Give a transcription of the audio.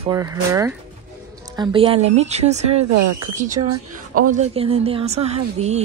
For her. But yeah, let me choose her the cookie jar. Oh, look, and then they also have these.